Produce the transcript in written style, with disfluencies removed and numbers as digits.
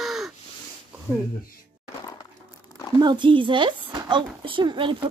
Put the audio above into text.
Cool. Maltesers. Oh, I shouldn't really put